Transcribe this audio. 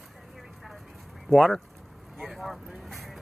Water? Yeah.